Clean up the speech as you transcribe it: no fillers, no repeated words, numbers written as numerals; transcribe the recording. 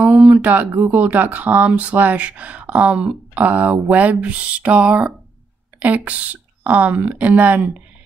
chrome.google.com slash webstarx, and then